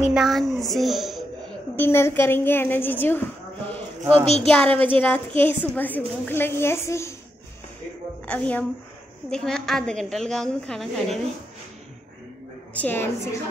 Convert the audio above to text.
इत्मीनान से डिनर करेंगे, है ना जीजू? वो भी 11 बजे रात के, सुबह से भूख लगी है ऐसे। अभी हम देखना आधा घंटा लगाऊंगी खाना खाने में, चैन से।